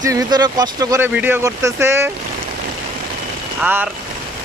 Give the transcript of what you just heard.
ভিতরে কষ্ট করে ভিডিও করতেছে। আর।